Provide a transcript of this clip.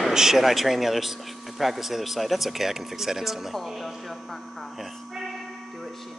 Oh shit, I trained the other, I practiced the other side. That's okay, I can fix that instantly. Just do a pull, don't do a front cross. Yeah. Do what she.